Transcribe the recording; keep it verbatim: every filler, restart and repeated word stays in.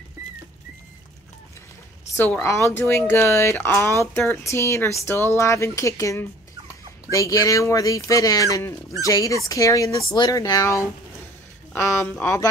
So we're all doing good. All thirteen are still alive and kicking. They get in where they fit in, and Jade is carrying this litter now, um, all by